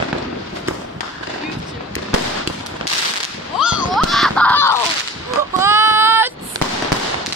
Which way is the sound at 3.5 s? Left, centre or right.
Centre.